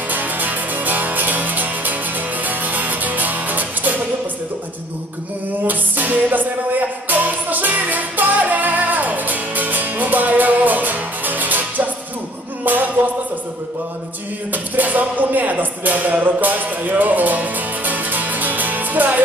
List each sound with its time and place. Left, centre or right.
0.1 s music: right
5.7 s music: right
14.5 s music: right